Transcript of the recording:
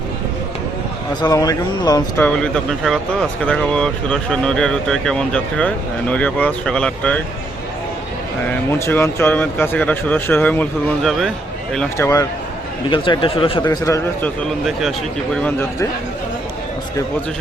আসসালামু আলাইকুম, launch travel with আপনার স্বাগত। আজকে দেখাবো সুরসর নড়িয়া রুটে কেমন যাত্রী হয়। নড়িয়া পাস সকাল 8টায় মুন্সিগঞ্জ চরমেদ কাছিকাটা সুরেশ্বর হয়ে মুলফৎগঞ্জ যাবে। এই লঞ্চটি আবার বিকেল 4টায় সুরেশ্বর থেকে ছেড়ে আসবে। তো চলুন দেখে আসি কী পরিমাণ যাত্রী। আজকে 25শে।